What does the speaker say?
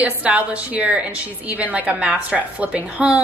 Established here, and she's even like a master at flipping homes.